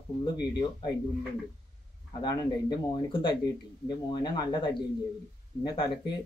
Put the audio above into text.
Full video അതിന്റെ ഉള്ളിലുണ്ട്. അതാണ് എന്റെ മോനക്കും തല്ല് കിട്ടി. എന്റെ മോനെ നല്ല തല്ല് കിട്ടി അവർ. പിന്നെ തലക്ക്.